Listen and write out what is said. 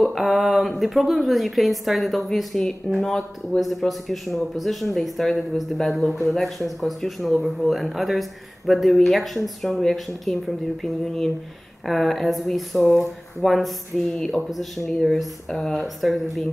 The problems with Ukraine started obviously not with the prosecution of opposition. They started with the bad local elections, constitutional overhaul and others. But the reaction, strong reaction, came from the European Union, as we saw once the opposition leaders started being